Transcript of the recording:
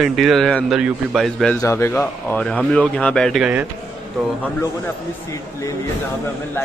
Interior है अंदर UP 22 भैंस ढाबे का, और हम लोग यहाँ बैठ गए हैं। तो हम लोगों ने अपनी सीट ले ली है जहाँ पे हमें।